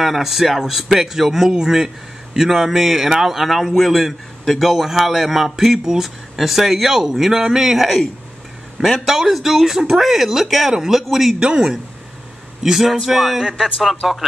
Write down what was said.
I see, I respect your movement. You know what I mean? And I'm willing to go and holler at my peoples and say, yo, you know what I mean? Hey, man, throw this dude some bread. Look at him. Look what he doing. You see what I'm saying? That's what I'm talking